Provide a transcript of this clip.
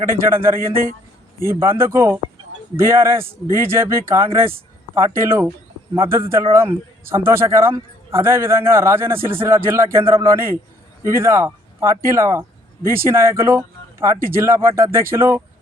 ప్రకటించడం జరిగింది. ఈ బంద్కు బీఆర్ఎస్, బీజేపీ, కాంగ్రెస్ పార్టీలు మద్దతు తెలపడం సంతోషకరం. అదేవిధంగా రాజన్న సిరిసిల్ల జిల్లా కేంద్రంలోని వివిధ పార్టీల బీసీ నాయకులు, పార్టీ జిల్లా పార్టీ అధ్యక్షులు,